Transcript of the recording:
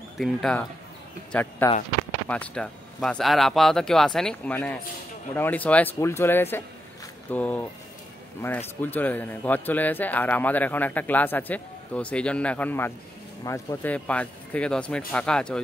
3টা, 4টা, 5টা, বাস। আর আপাতত কেউ আসেনি, মানে মোটামুটি সবাই স্কুল চলে গেছে, তো মানে স্কুল চলে গেছে না, ঘর চলে গেছে। আর আমাদের এখন একটা ক্লাস আছে, তো সেই জন্য এখন মাঝপথে 5 থেকে 10 মিনিট ফাঁকা আছে, ওই।